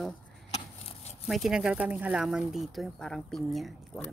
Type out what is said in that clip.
May tinanggal kaming halaman dito, yung parang pinya. Hindi ko alam.